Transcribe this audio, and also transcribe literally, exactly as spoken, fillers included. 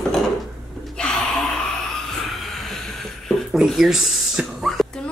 Wait, you're so...